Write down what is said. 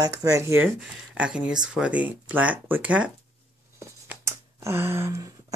Black thread here I can use for the black wig cap. I